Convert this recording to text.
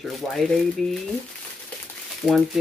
Your white AB, 150.